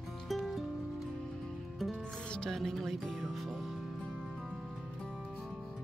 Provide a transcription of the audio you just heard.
Stunningly beautiful.